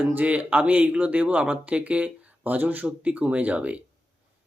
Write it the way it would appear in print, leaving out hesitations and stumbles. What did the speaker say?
যে আমি এইগুলো দেব, আমার থেকে ভজন শক্তি কমে যাবে।